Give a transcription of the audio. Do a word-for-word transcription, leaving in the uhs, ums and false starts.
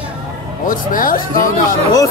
Oh, it's smashed? Oh, God. Oh,